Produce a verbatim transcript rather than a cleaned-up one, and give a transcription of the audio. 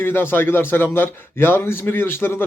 T V'den saygılar, selamlar. Yarın İzmir yarışlarında